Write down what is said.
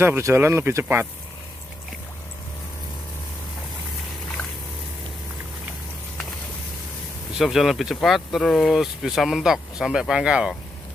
Bisa berjalan lebih cepat. Bisa berjalan lebih cepat, terus bisa mentok sampai pangkal.